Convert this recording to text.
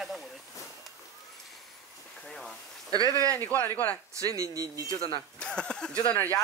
可以吗？哎，别别别，你过来，你过来，实你就在那，你就在那压。